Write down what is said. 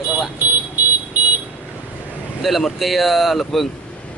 Các bạn. Đây là một cây lộc vừng.